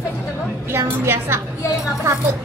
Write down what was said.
Yang biasa. Iya, yang satu.